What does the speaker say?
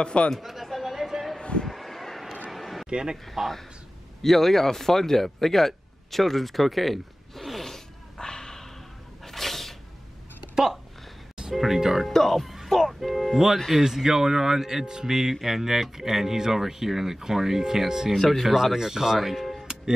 Have fun. Organic pops? Yeah, they got a fun dip. They got children's cocaine. Fuck. It's pretty dark. The fuck? What is going on? It's me and Nick, and he's over here in the corner. You can't see him. Somebody's robbing a car. Like,